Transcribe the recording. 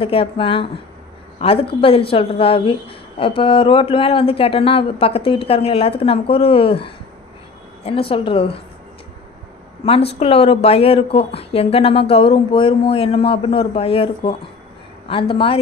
கேட்பேன், அதுக்கு பதில் சொல்கிறதா? இப்போ ரோட்டில் மேலே வந்து கேட்டோன்னா பக்கத்து வீட்டுக்காரங்க எல்லாத்துக்கும் நமக்கு ஒரு என்ன சொல்கிறது, மனசுக்குள்ளே ஒரு பயம் இருக்கும். எங்கே நம்ம கௌரவம் போயிடுமோ என்னமோ அப்படின்னு ஒரு பயம் இருக்கும். அந்த மாதிரி.